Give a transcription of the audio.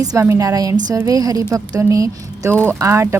સ્વામિનારાયણ સર્વે હરિભક્તોને. તો આ.